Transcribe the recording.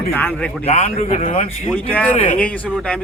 গান রেকর্ডিং, গান রেকর্ডিং, ওইটা ভেঙে গেছিল, ওইটা আমি।